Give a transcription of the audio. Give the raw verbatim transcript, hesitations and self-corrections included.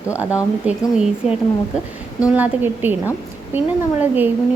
അതാകുമ്പോഴത്തേക്കും easy ആയിട്ട് നമുക്ക് നൂലിനകത്ത് കെട്ടിയിടാം. പിന്നെ നമ്മൾ ഗെയിമിന്.